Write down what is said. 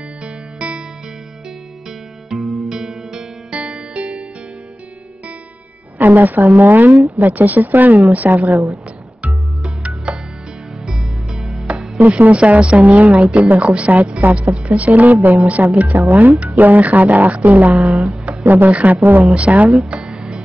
הדס רמון, בת 16 ממושב רעות. לפני 3 שנים הייתי בחופשה אצל סבא סבתא שלי במושב ביצרון. יום אחד הלכתי לבריכה פה במושב.